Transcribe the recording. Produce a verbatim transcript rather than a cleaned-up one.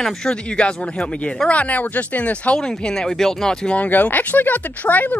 And I'm sure that you guys want to help me get it. But right now we're just in this holding pen that we built not too long ago. I actually got the trailer